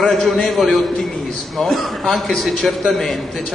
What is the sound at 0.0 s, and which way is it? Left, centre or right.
A man's voice, centre.